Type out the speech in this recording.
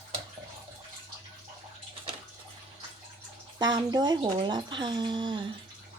ตามด้วยโหระพา